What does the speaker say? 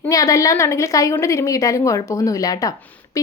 ഇനി അതല്ലാന്നുണ്ടെങ്കിൽ കൈ കൊണ്ട് തിരുമ്മിയിട്ടാലും കുഴപ്പമൊന്നുമില്ല കേട്ടോ.